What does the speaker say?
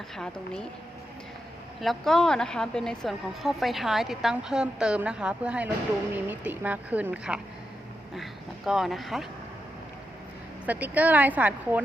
นะคะตรงนี้ แล้วก็นะคะเป็นในส่วนของครอบไฟท้ายติดตั้งเพิ่มเติมนะคะ เพื่อให้รถดูมีมิติมากขึ้นค่ะ แล้วก็นะคะ สติกเกอร์ลายสาดโคน